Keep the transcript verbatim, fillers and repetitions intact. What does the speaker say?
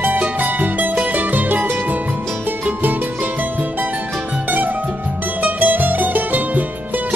(no speech)